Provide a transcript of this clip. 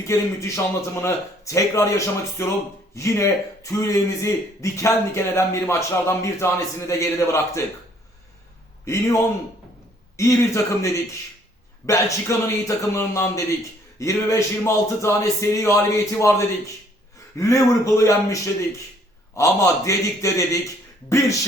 Spikerin müthiş anlatımını tekrar yaşamak istiyorum. Yine tüylerimizi diken diken eden bir maçlardan bir tanesini de geride bıraktık. Union iyi bir takım dedik. Belçika'nın iyi takımlarından dedik. 25-26 tane seri galibiyeti var dedik. Liverpool'u yenmiş dedik. Ama dedik de dedik bir şey.